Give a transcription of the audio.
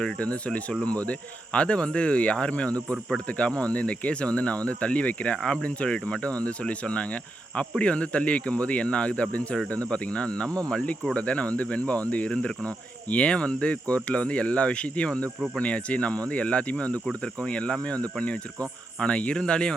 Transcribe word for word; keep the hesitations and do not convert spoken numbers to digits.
சொல்லிட்டு வந்து சொல்லி சொல்லும்போது அதை வந்து யாருமே வந்து பொருட்படுத்திக்காமல் வந்து இந்த கேஸை வந்து நான் வந்து தள்ளி வைக்கிறேன் அப்படின்னு சொல்லிட்டு மட்டும் வந்து சொல்லி சொன்னாங்க. அப்படி வந்து தள்ளி வைக்கும்போது என்ன ஆகுது அப்படின்னு சொல்லிட்டு வந்து பார்த்திங்கன்னா, நம்ம மல்லி கூட தானே வந்து வெண்பா வந்து இருந்திருக்கணும். ஏன் வந்து கோர்ட்டில் வந்து எல்லா விஷயத்தையும் வந்து ப்ரூவ் பண்ணியாச்சு, நம்ம வந்து எல்லாத்தையுமே வந்து கொடுத்துருக்கோம், எல்லாமே வந்து பண்ணி வச்சுருக்கோம். ஆனால் இருந்தாலையும்.